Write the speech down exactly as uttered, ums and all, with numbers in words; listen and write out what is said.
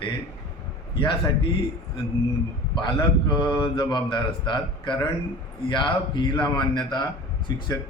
यासाठी पालक जबाबदार असतात, कारण या फीला मान्यता शिक्षक.